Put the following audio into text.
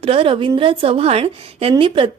रवींद्र चव्हाण यांनी.